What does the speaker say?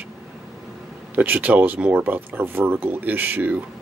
That should tell us more about our vertical issue.